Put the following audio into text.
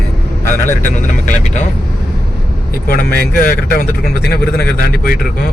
அதனால் ரிட்டர்ன் வந்து நம்ம கிளம்பிட்டோம். இப்போ நம்ம எங்கே கரெக்டாக வந்துட்டு இருக்கோம்னு பார்த்தீங்கன்னா விருதுநகர் தாண்டி போயிட்டு இருக்கோம்.